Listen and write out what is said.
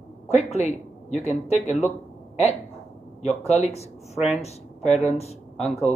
Quickly, you can take a look at your colleagues, friends, parents, uncles.